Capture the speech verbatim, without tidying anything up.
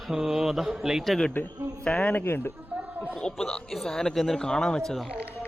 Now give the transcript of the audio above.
ഓ, അതാ ലൈറ്റൊക്കെ ഇട്ട് ഫാനൊക്കെ ഉണ്ട്. കോപ്പ് ദാ, ഈ ഫാനൊക്കെ എന്തിനു കാണാൻ വെച്ചതാ.